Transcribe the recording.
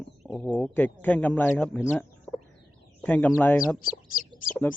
โอ้โหเก็บแข้งกำไรครับเห็นไหม แข้งกำไรครับ แล้ว